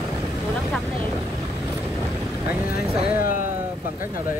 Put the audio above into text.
Số 500 này. Anh sẽ bằng cách nào đấy.